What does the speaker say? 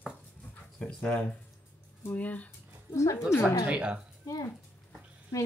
So it's there. Oh yeah. Looks like potato. Yeah.